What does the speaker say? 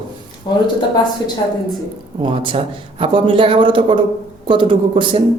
আমার উচ্চতা 5 ফিট 7 ইঞ্চি। ও আচ্ছা আপু, আপনি লেখাপড়া তো কতটুকু করছেন?